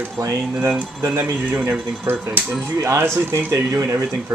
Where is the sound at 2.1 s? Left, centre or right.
Right.